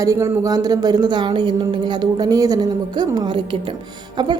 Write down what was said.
കാര്യങ്ങൾ മുഖാന്തരം വരുന്നതാണ് എന്നുണ്ടെങ്കിൽ അത് ഉടനെ തന്നെ നമുക്ക് മാറിക്കിട്ടും. അപ്പോൾ